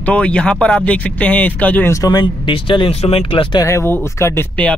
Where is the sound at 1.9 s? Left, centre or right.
Left.